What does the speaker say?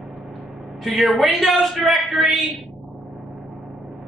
To your Windows directory.